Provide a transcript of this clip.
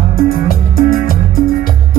(no speech)